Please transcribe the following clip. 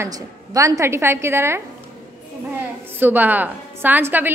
1:35 किधर है? सुबह। सांझ का।